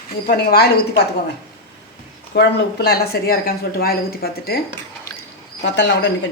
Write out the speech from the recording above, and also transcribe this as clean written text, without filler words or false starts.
இப்போ நீங்கள் வாயில் ஊற்றி பார்த்துக்கோங்க. குழம்புல உப்புலாம் எல்லாம் சரியாக இருக்கான்னு சொல்லிட்டு வாயில் ஊற்றி பார்த்துட்டு பத்தலாம் கூட இன்னும்.